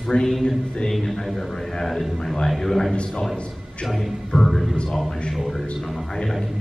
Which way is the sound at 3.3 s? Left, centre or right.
Left.